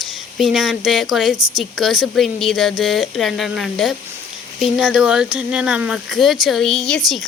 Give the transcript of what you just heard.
പിന്നെ അങ്ങനത്തെ കുറേ സ്റ്റിക്കേഴ്സ് പ്രിന്റ് ചെയ്തത് രണ്ടെണ്ണം ഉണ്ട്. പിന്നെ അതുപോലെ തന്നെ നമുക്ക് ചെറിയ സ്റ്റിക്കർ.